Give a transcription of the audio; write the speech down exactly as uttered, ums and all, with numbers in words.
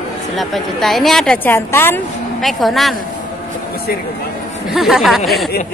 delapan juta. Ini ada jantan pegonan. Mesir.